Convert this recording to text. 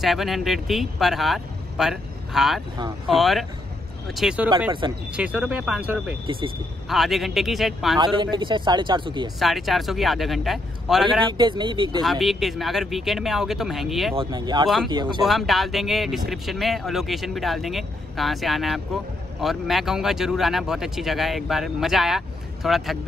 700 थी पर हार। हाँ। और 600 रुपये पर पर्सन। 600 रुपये 500 रुपये किस चीज़ की? आधे घंटे की शायद 500 रुपये, आधे घंटे की शायद 450 की है। 450 की आधा घंटा है। और अगर आप वीकडेज में ही, वीकडेज हाँ वीक डेज में, अगर वीकेंड में आओगे तो महंगी है, बहुत महंगी, 800 की है वो हम डाल देंगे डिस्क्रिप्शन में और लोकेशन भी डाल देंगे कहाँ से आना है आपको। और मैं कहूँगा ज़रूर आना, बहुत अच्छी जगह है, एक बार मज़ा आया, थोड़ा थक।